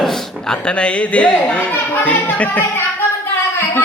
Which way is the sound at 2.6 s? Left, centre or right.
Left.